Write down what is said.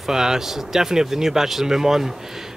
So definitely of the new batches of Memon.